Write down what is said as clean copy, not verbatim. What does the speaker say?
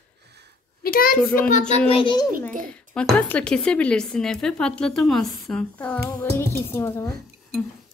Bir tanesini Turuncu. patlatmayı deneyeyim mi? Makasla kesebilirsin Efe, patlatamazsın. Tamam, böyle keseyim o zaman.